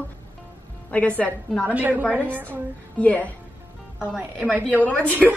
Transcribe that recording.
Like I said, not a makeup artist. Yeah. Oh my, it might be a little bit too